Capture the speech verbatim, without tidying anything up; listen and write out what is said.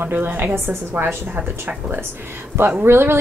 Wonderland. I guess this is why I should have had the checklist. But really, really